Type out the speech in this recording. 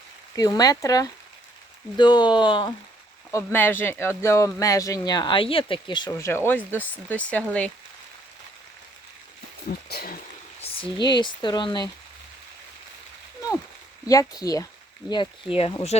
Пів метра до обмеження, а є такі, що вже ось досягли. От з цієї сторони. Ну, як є, як є. Уже.